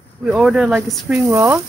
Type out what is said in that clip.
We ordered like a spring roll.